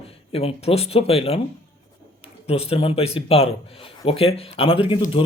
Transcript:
এবং প্রস্থ পাইলাম, প্রস্থের মান পাইছি 12। ওকে, আমাদের কিন্তু।